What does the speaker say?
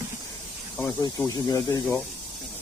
가만히 있어, 조심해야 돼, 이거.